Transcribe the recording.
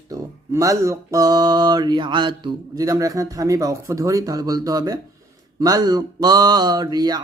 তো মাল কারিআতু, যদি আমরা এখানে থামি বা ওয়াকফ ধরি তাহলে বলতে হবে মাল কারিআতু।